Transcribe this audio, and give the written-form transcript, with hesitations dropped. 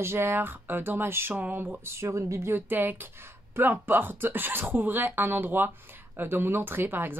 Dans ma chambre, sur une bibliothèque, peu importe, je trouverai un endroit dans mon entrée par exemple.